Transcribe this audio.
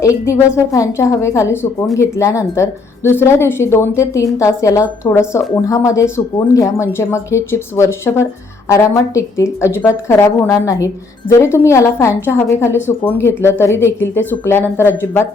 एक दिवसभर फॅनच्या हवेखाली सुकवून घेतल्यानंतर दुसऱ्या दिवशी 2 ते 3 तास याला थोडंसं उन्हामध्ये सुकवून घ्या, म्हणजे मग हे चिप्स वर्षभर आरामात टिकतील, अजिबात खराब होणार नाहीत. जरी तुम्ही याला फॅनच्या हवेखाली सुकवून घेतलं तरी देखील ते सुकल्यानंतर अजिबात